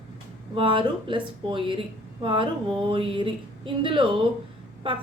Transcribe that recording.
వారు ప్లస్ పోయిరి, వారు ఓయిరి. ఇందులో.